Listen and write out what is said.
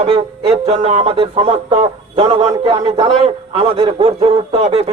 এর জন্য আমাদের সমস্ত জনগণকে আমি জানাই, আমাদের গর্জে উঠতে হবে।